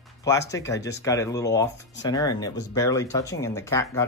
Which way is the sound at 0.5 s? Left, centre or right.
Centre.